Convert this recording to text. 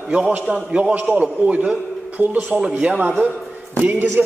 Yog'ochni olib o'ydi, pulni solib yamadi, dengizga.